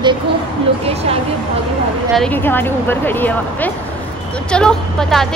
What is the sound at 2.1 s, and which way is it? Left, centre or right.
Speech, centre.